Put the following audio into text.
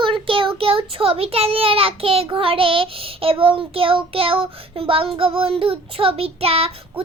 কেউ কেউ ছবি টানিয়ে রাখে ঘরে এবং কেউ কেউ বঙ্গবন্ধুর ছবিটা।